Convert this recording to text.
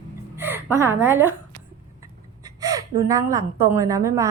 มาหาแม่เร็ว ดูนั่งหลังตรงเลยนะไม่มา